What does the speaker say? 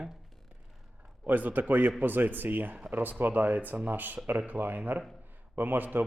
Ось до такої позиції розкладається наш реклайнер. Ви можете